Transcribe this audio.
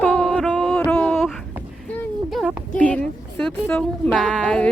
뽀로로 빈 숲속 마을.